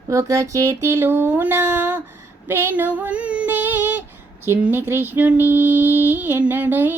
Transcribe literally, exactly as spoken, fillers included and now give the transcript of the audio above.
ఒక చేతిలోన వేణు ఉంది, చిన్ని కృష్ణుని ఎన్నడై.